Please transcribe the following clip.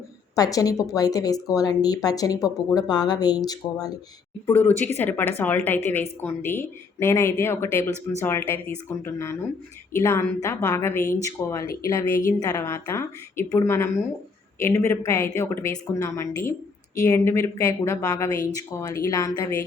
పచ్చని పప్పు అయితే వేసుకోవాలండి. పచ్చని పప్పు కూడా బాగా వేయించుకోవాలి. ఇప్పుడు రుచికి సరిపడా సాల్ట్ అయితే వేసుకోండి. నేనైతే 1 table spoon salt అయితే తీసుకుంటున్నాను. ఇలా అంతా బాగా వేయించుకోవాలి. ఇలా వేగిన తర్వాత ఇప్పుడు మనము ఎండుమిరపకాయ అయితే ఒకటి వేసుకుందామండి. ఈ ఎండుమిరపకాయ కూడా బాగా వేయించుకోవాలి. ఇలా అంతా వేగిన.